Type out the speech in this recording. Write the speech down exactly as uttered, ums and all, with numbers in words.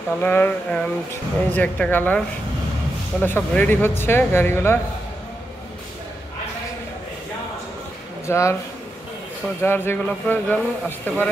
Colour and এই যে একটা কালার, এগুলো সব রেডি হচ্ছে গাড়িগুলা। যার যার যেগুলো প্রয়োজন আসতে পারে।